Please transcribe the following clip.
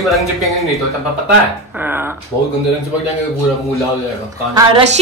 रंग चिपकेंगे नहीं तो तब पता है। हाँ। बहुत गंदे रंग चिपक जाएंगे, पूरा मुंह लाल हो जाएगा। हाँ।